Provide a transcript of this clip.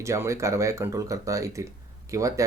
ज्यामुळे कारवाया कंट्रोल करता येतील किंवा त्या.